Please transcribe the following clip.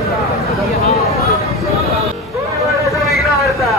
विघ्नहर्ता.